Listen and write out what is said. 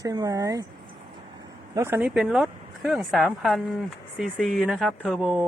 ใช่ไหม รถคันนี้เป็นรถเครื่อง 3,000 ซีซีนะครับ เทอร์โบ